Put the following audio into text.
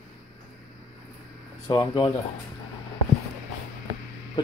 So I'm going to put